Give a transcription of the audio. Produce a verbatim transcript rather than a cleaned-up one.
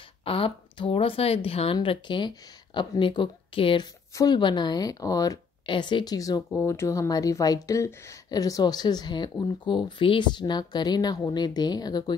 आप थोड़ा सा ध्यान रखें, अपने को केयरफुल बनाएं और ऐसे चीज़ों को जो हमारी वाइटल रिसोर्सेज हैं उनको वेस्ट ना करें, ना होने दें। अगर कोई।